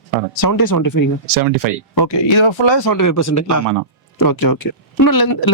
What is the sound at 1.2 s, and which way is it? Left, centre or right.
Speech, right.